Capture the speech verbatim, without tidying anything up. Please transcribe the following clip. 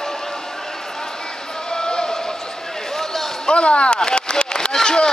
Оба! Зачет!